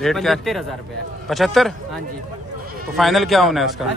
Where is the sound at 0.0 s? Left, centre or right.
Centre.